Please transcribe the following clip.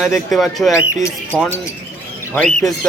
দেখতে পাচ্ছ এক piece von white face.